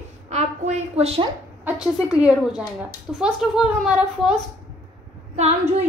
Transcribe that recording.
आपको एक क्वेश्चन अच्छे से क्लियर हो जाएगा। तो first of all हमारा फर्स्ट काम जो